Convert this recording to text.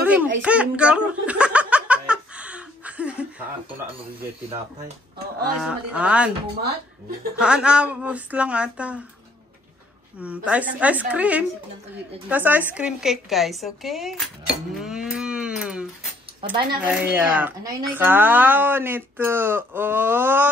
Cream cake, girl. Haan ko na ano yung tinapay. Oo, Aan. Haan, abos lang ata. Ice cream. Tas ice cream cake, guys, okay? Pabana kami. Ay, Anay-nay kami. Kaw nito. Oh.